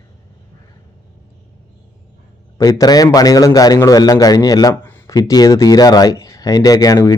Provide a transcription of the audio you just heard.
അപ്പോൾ ഇത്രയും പണികളും കാര്യങ്ങളും എല്ലാം കഴിഞ്ഞ് എല്ലാം ഫിറ്റ് ചെയ്ത് തീരാറായി. അതിന്റെയൊക്കെയാണ്.